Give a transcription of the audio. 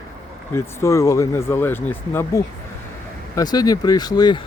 Відстоювали незалежність НАБУ. А сьогодні прийшли.